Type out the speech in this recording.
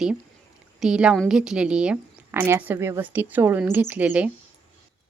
ती लावून घेतलेली आहे आणि असं व्यवस्थित चोळून घेतलेले.